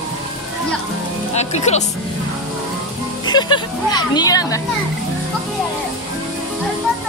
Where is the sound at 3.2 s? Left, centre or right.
Centre.